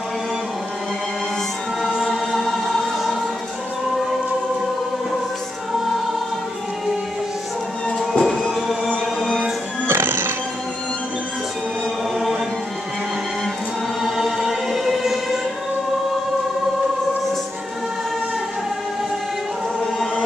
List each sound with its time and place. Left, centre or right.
1.8 s choir: centre
2.0 s choir: centre
8.1 s music: centre
9.8 s music: right
14.0 s choir: centre